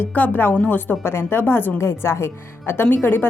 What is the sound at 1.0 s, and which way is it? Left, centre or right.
Speech, left.